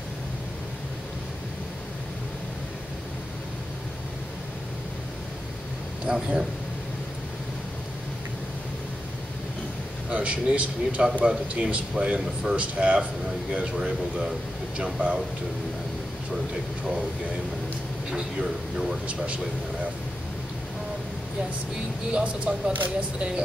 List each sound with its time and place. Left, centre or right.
6.0 s speech: centre
10.0 s a man's voice: right
18.1 s speech: centre
19.0 s a man's voice: right
22.1 s a man's voice: right